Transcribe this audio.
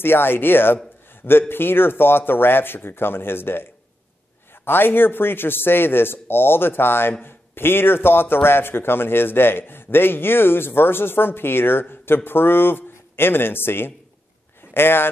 The idea that Peter thought the rapture could come in his day. I hear preachers say this all the time. Peter thought the rapture could come in his day. They use verses from Peter to prove imminency. And